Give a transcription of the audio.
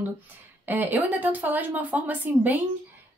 Eu ainda tento falar de uma forma assim bem.